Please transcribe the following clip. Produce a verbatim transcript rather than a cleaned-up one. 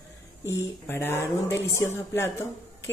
Y preparar un delicioso plato.